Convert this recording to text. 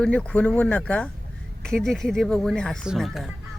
खुणवू नका, खिदी खिदी बघून हसू नका.